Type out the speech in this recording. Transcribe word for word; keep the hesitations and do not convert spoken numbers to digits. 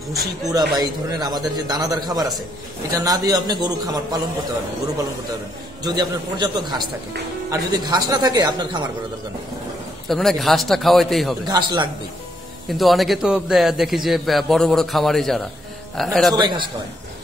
ভুসি, কুড়া বা এই ধরনের আমাদের যে দানাদার খাবার আছে, এটা না দিয়ে আপনি গরু খামার পালন করতে পারবেন, গরু পালন করতে পারবেন যদি আপনার পর্যাপ্ত ঘাস থাকে। আর যদি ঘাস না থাকে আপনার খামার করা দরকার নেই। তার মানে ঘাসটা খাওয়াইতেই হবে, ঘাস লাগবেই। কিন্তু অনেকে তো দেখি যে বড় বড় খামারে যারা, এরা সবাই ঘাস খাওয়ায়।